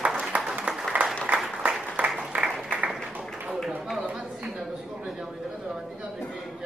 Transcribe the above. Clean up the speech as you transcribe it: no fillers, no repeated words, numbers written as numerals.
Allora, Paola Mazzina, così completiamo l'intervento dell'Avanti Capri che